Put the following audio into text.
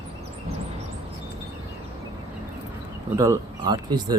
Total 8 piece ধরে।